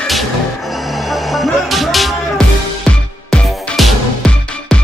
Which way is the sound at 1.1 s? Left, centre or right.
Centre.